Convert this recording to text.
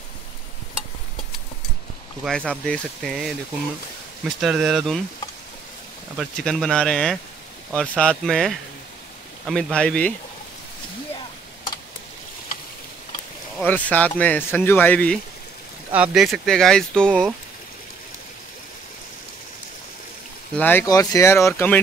तो गाइस आप देख सकते हैं, ये देखो मिस्टर देहरादून यहाँ पर चिकन बना रहे हैं और साथ में अमित भाई भी और साथ में संजू भाई भी। आप देख सकते हैं गाइस। तो लाइक और शेयर और कमेंट।